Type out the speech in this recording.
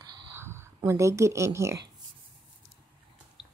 When they get in here.